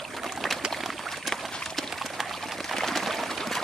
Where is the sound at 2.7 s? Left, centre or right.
Centre.